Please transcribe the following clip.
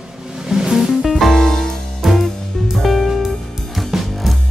(no speech)